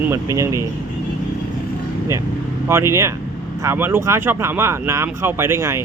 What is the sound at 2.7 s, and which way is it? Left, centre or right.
Speech, centre.